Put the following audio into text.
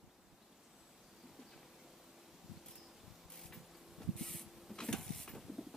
(no speech)